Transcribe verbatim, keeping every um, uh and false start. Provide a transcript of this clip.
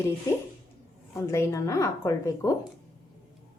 ಈ ರೀತಿ ಒಂದು ಲೈನನ್ನು ಹಾಕ್ಕೊಳ್ಬೇಕು.